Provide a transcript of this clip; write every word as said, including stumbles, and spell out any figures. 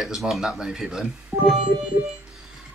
There's more than that many people in.